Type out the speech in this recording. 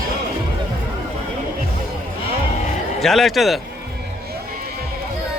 ಜಾಲ ಎಷ್ಟದ?